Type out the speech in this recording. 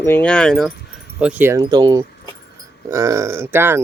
ง่ายๆเนาะก็เขียนตรง ก้าน